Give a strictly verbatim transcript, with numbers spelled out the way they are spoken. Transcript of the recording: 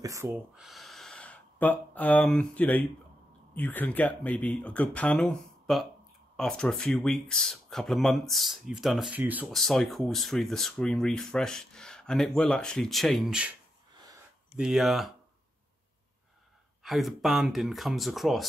Before. But um, you know, you can get maybe a good panel, but after a few weeks, a couple of months, you've done a few sort of cycles through the screen refresh, and it will actually change the uh, how the banding comes across.